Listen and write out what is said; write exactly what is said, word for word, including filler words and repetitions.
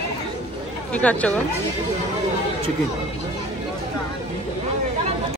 কি খাচ্ছ গো? চিকেন।